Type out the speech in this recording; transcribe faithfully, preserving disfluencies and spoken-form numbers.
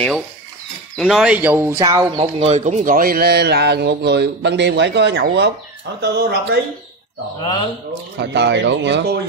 Nói dù sao một người cũng gọi là, là một người ban đêm phải có nhậu không? Thôi tôi tôi lọc đi. Ờ. Thôi trời đủ nữa.